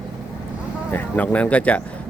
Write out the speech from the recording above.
นะนอกนั้นก็จะ